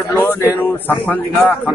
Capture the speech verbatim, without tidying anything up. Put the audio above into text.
లో నేను సర్పంచ్గా.